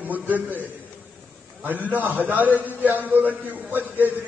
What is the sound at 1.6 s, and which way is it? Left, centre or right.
A man's voice, right.